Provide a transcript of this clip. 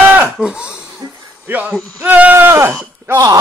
Ja.